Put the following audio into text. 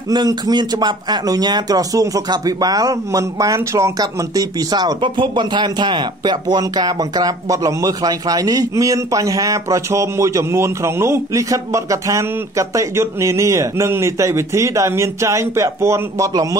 និងគ្មានច្បាប់អនុញ្ញាតក្រសួងសុខាភិបាលមិនបានឆ្លងកាត់មន្ទីរពិសោធន៍។ ប្រភពបន្ថែមថា ពាក់ព័ន្ធការបង្ក្រាបបទល្មើសក្លែងក្លាយនេះ មានបញ្ហាប្រឈមមួយចំនួន ក្នុងនោះលិខិតបទដ្ឋានគតិយុត្តនានា និងនីតិវិធីដែលមានចែងពាក់ព័ន្ធបទល្មើ